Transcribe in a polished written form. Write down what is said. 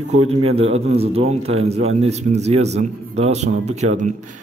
Koyduğum yerlere adınızı, doğum tarihinizi ve anne isminizi yazın. Daha sonra bu kağıdın